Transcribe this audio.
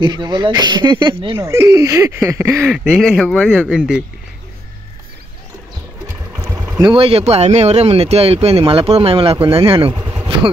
నేనే చెప్పమని చెప్పింటి. నువ్వు పోయి చెప్పు, ఆమె ఎవరేమో నెత్తి వెళ్ళిపోయింది, మలప్పురం ఆమె లాకుందని నేను.